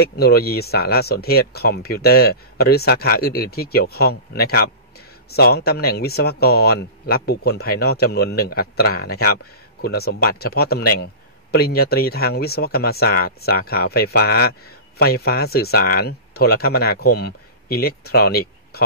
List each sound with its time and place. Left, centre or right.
0.0 s speech: left